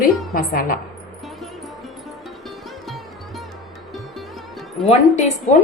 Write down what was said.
Masala, 1 teaspoon.